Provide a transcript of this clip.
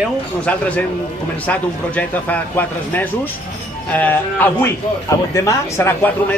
Nosaltres hem començat un projecte fa 4 mesos. Avui, demà serà 4 mesos.